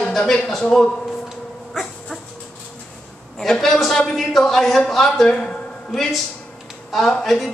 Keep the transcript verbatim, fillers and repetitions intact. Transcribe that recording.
Yung damit na suot. Eh pero sabi dito, I have uttered which uh, I did.